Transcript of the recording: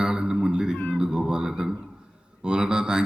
എന്റെ മുന്നിലിരിക്കുന്നുണ്ട്, ഗോപാലേട്ടൻ. ഗോപാലേട്ടാ, thank.